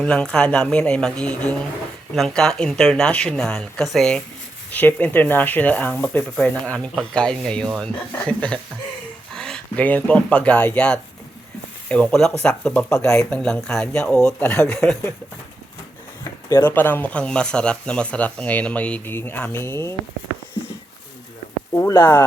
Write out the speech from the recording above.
Langka namin ay magiging langka international kasi Chef International ang magpe-prepare ng aming pagkain ngayon. Ganyan po ang paggayat. Ewan ko lang kung sakto bang paggayat ng langka niya o talaga. Pero parang mukhang masarap na masarap ngayon ang magiging aming ulam.